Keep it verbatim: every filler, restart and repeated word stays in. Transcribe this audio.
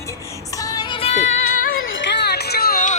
สายนั้นขาดจ